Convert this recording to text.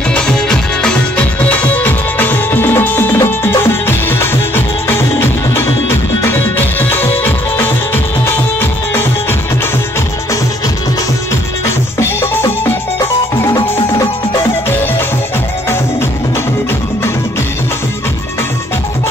(no speech)